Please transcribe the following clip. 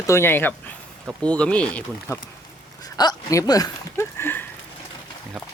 ตัวใหญ่ครับกระปูก็มีคุณครับ เออหนีบมือ นี่ครับ